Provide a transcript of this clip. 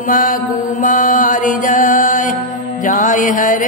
Kumar Jai. Jai Har.